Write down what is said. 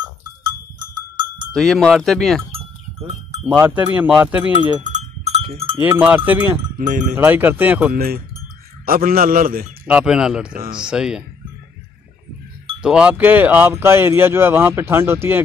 तो ये मारते भी हैं? मारते भी हैं, मारते भी हैं ये? ये मारते भी हैं? नहीं, नहीं। लड़ाई करते हैं खुद? नहीं, अपने ना लड़ते। आप ना लड़ते। हाँ। सही है। तो आपका एरिया जो है वहाँ पे ठंड होती है?